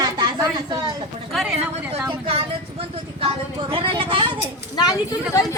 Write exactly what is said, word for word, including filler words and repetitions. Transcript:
करे ना उद्या. कालच म्हणत होती, कालच. करायला काय होतंय? नाही, तुम्ही.